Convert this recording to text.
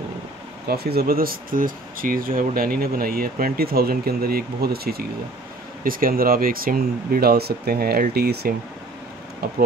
काफ़ी ज़बरदस्त चीज़ जो है वो डैनी ने बनाई है। 20,000 के अंदर ये एक बहुत अच्छी चीज़ है। इसके अंदर आप एक सिम भी डाल सकते हैं, LTE SIM.